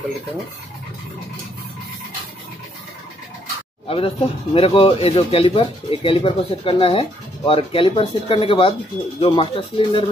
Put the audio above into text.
कर लेता हूँ। अभी दोस्तों मेरे को ये जो कैलिपर, ये कैलिपर को सेट करना है और कैलिपर सेट करने के बाद जो मास्टर सिलेंडर।